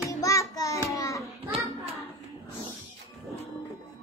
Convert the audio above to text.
Bakara.